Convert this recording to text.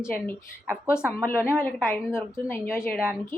Of course సమ్మర్లోనే వాళ్ళకి time దొరుకుతుంది enjoy చేయడానికి.